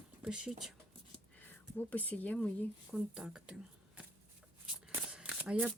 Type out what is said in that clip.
Пишіть, в описі є мої контакти. А я